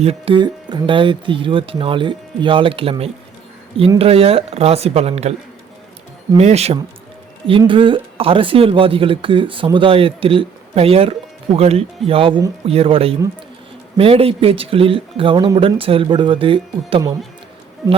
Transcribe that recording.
8/2024 வியாழக்கிழமை. இன்றைய ராசி பலன்கள். மேஷம். இன்று அரசியல்வாதிகளுக்கு சமுதாயத்தில் பெயர் புகழ் யாவும் உயர்வடையும். மேடை பேச்சுக்களில் கவனமுடன் செயல்படுவது உத்தமம்.